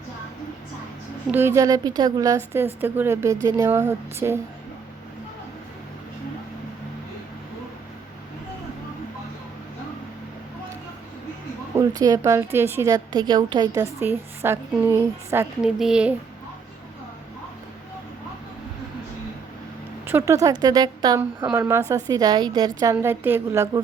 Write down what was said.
দুই জালে পিঠাগুলো আস্তে আস্তে করে ভেজে নেওয়া হচ্ছে। উল্টিয়ে পাল্টিয়ে শিরার থেকে উঠাইতাছি চাকনি দিয়ে। ছোট থাকতে দেখতাম আমার মা চাচিরা ঈদের চান রাইতে এগুলা।